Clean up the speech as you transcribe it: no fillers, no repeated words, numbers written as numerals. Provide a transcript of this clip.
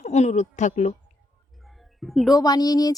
অনুরোধ থাকলো। ডো বানিয়ে নিয়েছি।